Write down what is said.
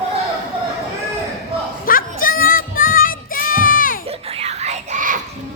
박준호 오빠 화이팅!